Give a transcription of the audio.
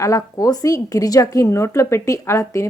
అలా కోసి గిరిజాకి నోట్లో పెట్టి అలా తిని.